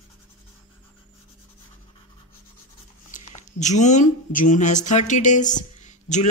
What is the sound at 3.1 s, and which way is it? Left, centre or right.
Speech, left.